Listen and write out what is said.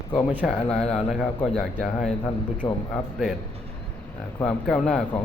ก็ไม่ใช่อะไรแล้วนะครับ ก็อยากจะให้ท่านผู้ชมอัปเดต ความก้าวหน้าของ